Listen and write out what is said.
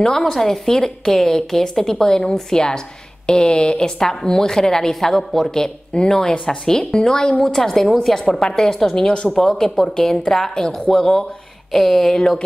No vamos a decir que este tipo de denuncias está muy generalizado, porque no es así. No hay muchas denuncias por parte de estos niños, supongo que porque entra en juego lo que